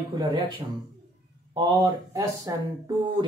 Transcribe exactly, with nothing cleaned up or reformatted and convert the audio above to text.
Reaction or S N two.